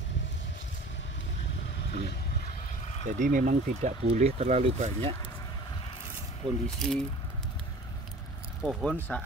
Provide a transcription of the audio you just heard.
Ini. Jadi memang tidak boleh terlalu banyak kondisi pohon saat.